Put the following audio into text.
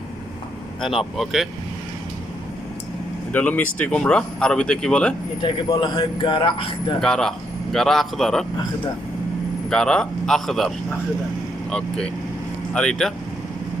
Enough, ওকে। এটা হলো মিষ্টি কুমড়া, আরবিতে কি বলে? এটাকে বলা হয় গারা আখদার। গারা, গারা আখদার। আখদার। গারা আখদার। আখদার। ওকে, আর এটা?